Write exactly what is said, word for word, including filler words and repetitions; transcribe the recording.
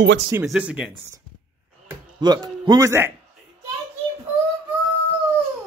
What team is this against? Look, who is that? Yankee Poo Poo!